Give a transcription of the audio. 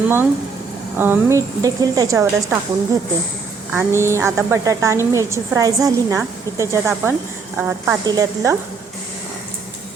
मग मीठ देखील त्याच्यावरच टाकून घेते. आणि आता बटाटा आणि मिरची फ्राय झाली ना की त्याच्यात आपण पातेल्यातलं.